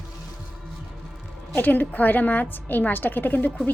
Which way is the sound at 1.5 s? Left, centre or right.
Left.